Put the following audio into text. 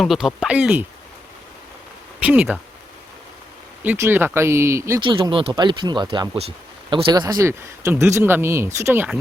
정도 더 빨리 핍니다. 일주일 가까이, 일주일 정도는 더 빨리 피는 것 같아요, 암꽃이. 그리고 제가 사실 좀 늦은 감이 수정이 안